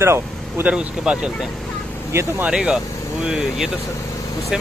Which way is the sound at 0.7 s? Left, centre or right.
Centre.